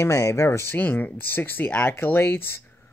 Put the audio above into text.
I've ever seen. 60 accolades.